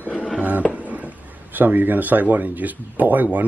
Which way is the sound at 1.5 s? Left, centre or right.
Right.